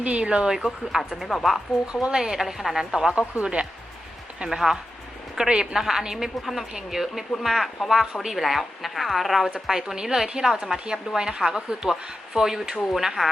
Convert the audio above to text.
ดีเลยก็คืออาจจะไม่แบบว่า full coverage อะไรขนาดนั้น แต่ว่าก็คือเนี่ย เห็นไหมคะ กริบนะคะ อันนี้ไม่พูดพร่ำทำเพลงเยอะไม่พูดมาก เพราะว่าเขาดีอยู่แล้วนะคะ เราจะไปตัวนี้เลยที่เราจะมาเทียบด้วยนะคะ ก็คือตัว 4U2 นะคะ